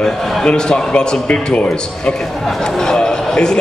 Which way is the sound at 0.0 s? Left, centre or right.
Centre.